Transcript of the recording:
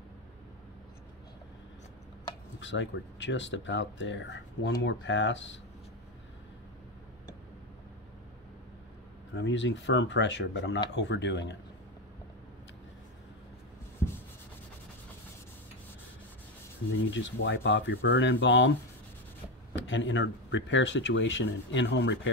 Looks like we're just about there. One more pass. And I'm using firm pressure, but I'm not overdoing it. And then you just wipe off your burn-in balm. And in a repair situation, an in-home repair.